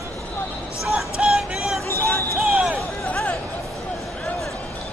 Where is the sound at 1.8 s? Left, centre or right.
Left.